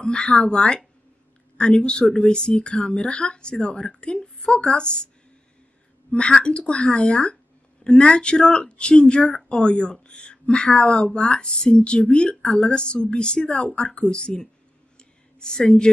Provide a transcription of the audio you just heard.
Maxaa waay, aan igu soo dhaweysiyey kaamiraha sidaa u aragtiin focus. Maxaa inta ku hayaa? Natural ginger oil. Maxaa waa sanjabiil a laga suubiy sidaa u arkoosin.